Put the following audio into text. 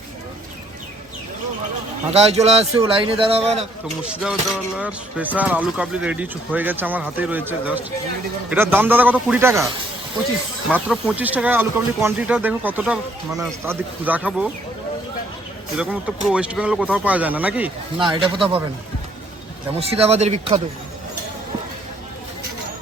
ফাঁকায় চলে আসছো, লাইনে দাঁড়াবা না। তো মুর্শিদাবাদ স্পেশাল আলু কাবলি রেডি হয়ে গেছে, আমার হাতেই রয়েছে জাস্ট। এটার দাম দাদা কত? 20 টাকা? 25। মাত্র 25 টাকা আলু কাবলি। কোয়ান্টিটিটা দেখো কতটা, মানে তা দেখাবো। এরকম তো পুরো ওয়েস্ট বেঙ্গলে কোথাও পাওয়া যায় না, নাকি? না, এটা কোথাও পাবে না, এটা মুর্শিদাবাদের বিখ্যাত।